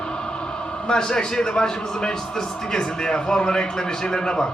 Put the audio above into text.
Başakşehir'de başımızı Manchester City kesildi ya. Forma renklerine şeylerine bak.